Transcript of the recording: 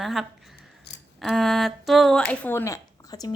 นะครับ ตัว iPhone เนี่ยเขาจะ